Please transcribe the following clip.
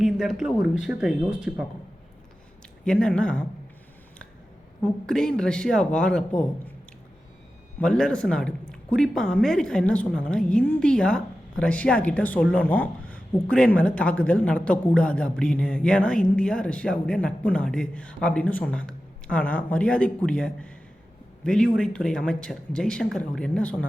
இந்த இடத்துல ஒரு விஷயத்தை யோசித்து பார்க்கணும். என்னென்னா, உக்ரைன் ரஷ்யா வாரப்போ வல்லரசு நாடு, குறிப்பாக அமெரிக்கா என்ன சொன்னாங்கன்னா, இந்தியா ரஷ்யா கிட்ட சொல்லணும் உக்ரைன் மேலே தாக்குதல் நடத்தக்கூடாது அப்படின்னு. ஏன்னா இந்தியா ரஷ்யாவுடைய நட்பு நாடு அப்படின்னு சொன்னாங்க. ஆனால் மரியாதைக்குரிய வெளியுறவுத்துறை அமைச்சர் ஜெய்சங்கர் அவர் என்ன சொன்னார்?